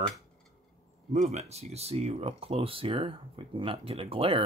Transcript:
Movement. So you can see up close here, if we can not get a glare.